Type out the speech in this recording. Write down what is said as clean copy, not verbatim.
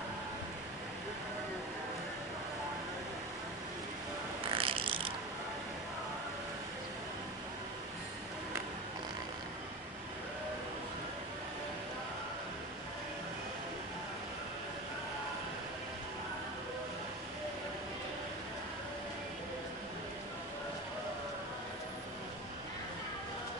(no speech)